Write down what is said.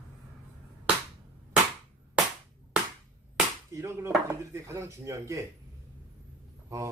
이런 글러브 길들일 때 가장 중요한 게